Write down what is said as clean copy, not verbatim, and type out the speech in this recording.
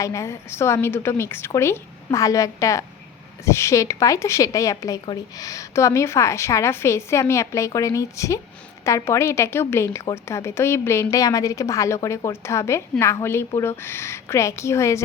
না। সো আমি দুটো মিক্সড করেই ভালো একটা শেড পাই, তো সেটাই অ্যাপ্লাই করি। তো আমি সারা ফেসে আমি অ্যাপ্লাই করে নিচ্ছি। তারপরে এটাকেও ব্লেন্ড করতে হবে। তো এই ব্লেন্ডটাই আমাদেরকে ভালো করে করতে হবে, না হলেই পুরো ক্র্যাকই হয়ে যায়।